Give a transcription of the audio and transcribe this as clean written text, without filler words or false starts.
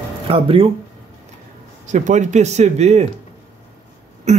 Abriu. Você pode perceber.